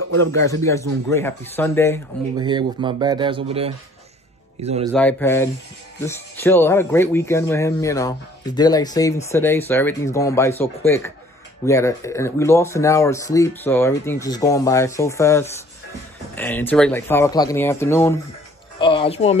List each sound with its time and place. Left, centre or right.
0.3 s speech: centre
2.3 s speech: centre
4.9 s speech: centre
18.8 s music: centre